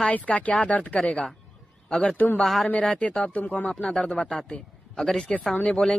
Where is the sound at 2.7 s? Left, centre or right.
Left.